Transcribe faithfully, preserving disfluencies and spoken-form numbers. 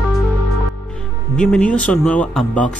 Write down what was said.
Bienvenidos a un nuevo unboxing.